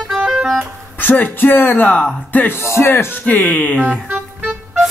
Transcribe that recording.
Przeciera te ścieżki.